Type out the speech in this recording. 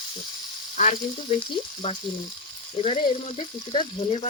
আর কিন্তু বেশি বাকি নেই। এবারে এর মধ্যে কিছুটা ধনে পাতা।